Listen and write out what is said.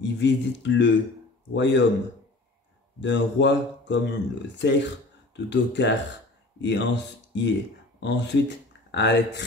Il visite le royaume d'un roi comme le Seigneur d'Ottokar et ensuite avec.